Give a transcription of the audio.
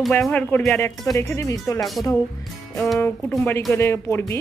ব্যবহার করবি, আর একটা তো রেখে দিবি তোলা, কোথাও কুটুম বাড়ি গেলে পরবি।